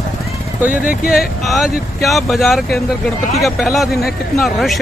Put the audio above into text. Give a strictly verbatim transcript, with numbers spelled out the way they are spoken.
तो ये देखिए आज क्या बाजार के अंदर गणपति का पहला दिन है, कितना रश।